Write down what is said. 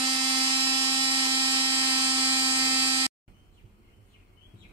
(no speech)